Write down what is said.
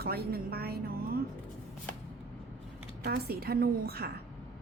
ขออีกหนึ่งใบเนาะ ราศีธนูค่ะ